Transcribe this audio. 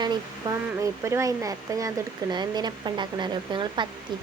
ഇപ്പം ഒരു വൈകുന്നേരത്തെ ഞാൻ അത് എടുക്കണത്. എന്തിനാ ഇപ്പം ഉണ്ടാക്കണത്? അപ്പം ഞങ്ങൾ പത്തിരി.